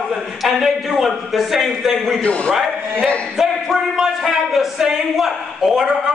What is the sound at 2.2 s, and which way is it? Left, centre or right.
Speech, left.